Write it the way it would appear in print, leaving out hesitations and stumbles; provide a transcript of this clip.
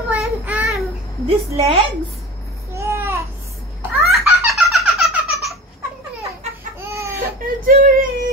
One arm. These legs? Yes. Jury!